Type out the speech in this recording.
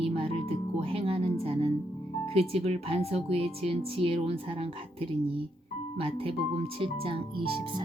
이 말을 듣고 행하는 자는 그 집을 반석 위에 지은 지혜로운 사람 같으리니. 마태복음 7장 24.